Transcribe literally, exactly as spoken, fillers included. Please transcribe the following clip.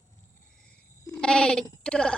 Hey,